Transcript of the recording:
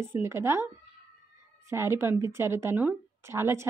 కదా, శారీ పంపించారు తను. చాలా.